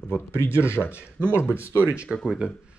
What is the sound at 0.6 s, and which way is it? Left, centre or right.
Speech, left.